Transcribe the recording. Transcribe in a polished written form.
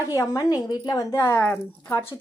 அம்மன் எங்கள் வீட்டில் வந்து காட்சி.